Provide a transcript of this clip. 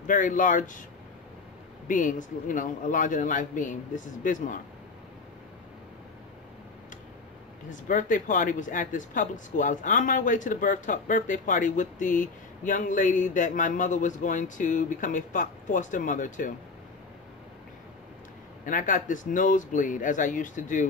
Very large beings, you know, a larger than life being. This is Bismark. His birthday party was at this public school. I was on my way to the birthday party with the young lady that my mother was going to become a foster mother to. And I got this nosebleed, as I used to do.